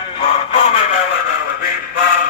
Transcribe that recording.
Var kommer Bella Bella Bimba?